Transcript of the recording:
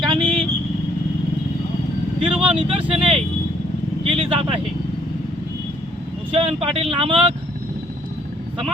ठिकाणी तीव्र निदर्शने केली जात आहे. भूषण पाटील नामक.